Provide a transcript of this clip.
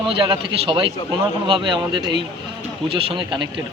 কোনো জায়গা থেকে সবাই কোনো না কোনোভাবে আমাদের এই পুজোর সঙ্গে কানেক্টেড।